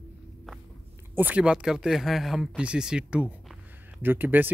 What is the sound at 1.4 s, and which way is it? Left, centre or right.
Speech, centre.